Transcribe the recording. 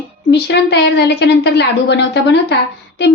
मिश्रण तयार झाल्याच्या नंतर लाडू बनवता बनवता ते.